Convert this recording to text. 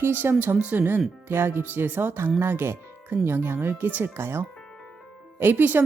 시험 점수는 대학 입시에서 당락에 큰 영향을 끼칠까요? AP 시험.